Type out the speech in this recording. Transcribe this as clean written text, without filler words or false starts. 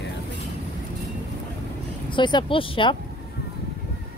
So it's a push shop.